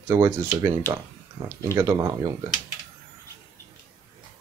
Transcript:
这位置随便你绑啊，应该都蛮好用的。